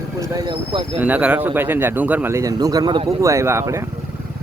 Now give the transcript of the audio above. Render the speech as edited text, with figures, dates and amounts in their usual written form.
નકર હર્ષુભાઈ છે ને જ્યાં ડુંગરમાં લઈ જાય, ડુંગરમાં તો પૂગવા આવ્યા આપણે.